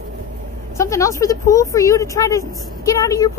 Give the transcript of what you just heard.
Something else for the pool for you to try to get out of your pool?